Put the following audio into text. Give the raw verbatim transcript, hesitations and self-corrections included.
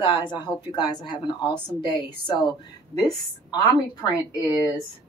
Guys, I hope you guys are having an awesome day. So this army print is